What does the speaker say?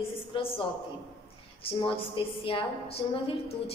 Crosop, de modo especial de uma virtude.